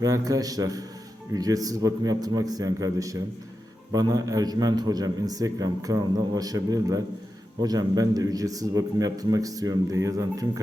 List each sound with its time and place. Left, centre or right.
0.0 s a man's voice: centre